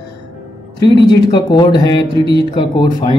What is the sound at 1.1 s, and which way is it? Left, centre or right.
Speech, centre.